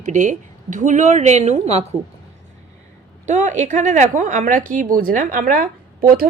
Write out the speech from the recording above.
পিঁপড়ে ধুলোর রেণু মাখুক। তো এখানে দেখো আমরা কি বুঝলাম, আমরা প্রথম।